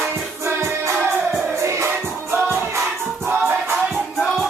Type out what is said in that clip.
She hit the floor. Next thing you know.